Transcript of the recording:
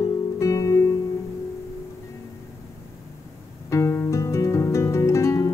(no speech)